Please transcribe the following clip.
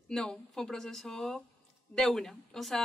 No, fue un proceso de una. O sea,